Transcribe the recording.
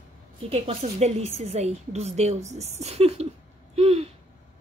Fiquei com essas delícias aí dos deuses.